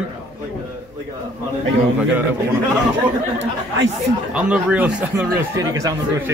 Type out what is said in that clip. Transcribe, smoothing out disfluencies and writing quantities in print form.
I see. I'm the real shitty because I'm the real shitty.